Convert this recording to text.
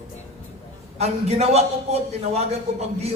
Ang ginawa ko po, tinawagan ko pang.